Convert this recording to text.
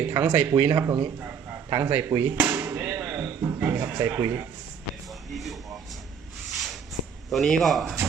ถังใส่ปุ๋ยนะครับ ตรงนี้ ถังใส่ปุ๋ย นี่ครับใส่ปุ๋ย ตัวนี้ก็